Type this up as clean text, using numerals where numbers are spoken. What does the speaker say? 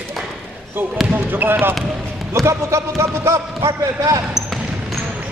Go, go, go, dribble handoff. Look up, look up, look up, look up. Arpad, pass.